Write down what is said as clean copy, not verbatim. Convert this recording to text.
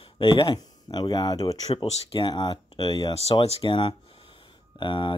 There you go. Now we're going to do a triple scan, a side scanner,